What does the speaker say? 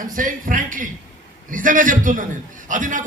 I'm saying frankly, నిజంగా చెప్తున్నా నేను. అది నాకు.